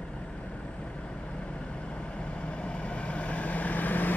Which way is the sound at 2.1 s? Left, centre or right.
Left.